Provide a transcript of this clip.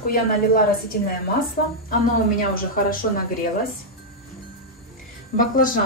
Я налила растительное масло, оно у меня уже хорошо нагрелось. Баклажан.